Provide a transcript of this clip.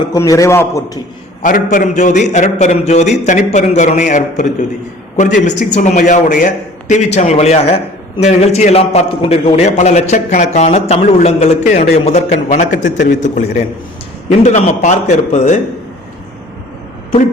இருக்கும் இறைவா போற்றி. அருட்பெரும் ஜோதி, அருட்பெரும் ஜோதி, தனிப்பெருங்கருணை அருட்பெரும் ஜோதி. குருஜி மிஸ்டிக் சொல்லும் ஐயாவுடைய டிவி சேனல் வழியாக இந்த நிகழ்ச்சியெல்லாம் பார்த்து கொண்டிருக்கக்கூடிய பல லட்சக்கணக்கான தமிழ் உள்ளங்களுக்கு என்னுடைய முதற்கண் வணக்கத்தை தெரிவித்துக் கொள்கிறேன். இன்று நம்ம பார்க்க இருப்பது புலி.